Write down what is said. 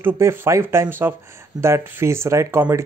To pay 5 times of that fees, right? COMEDK.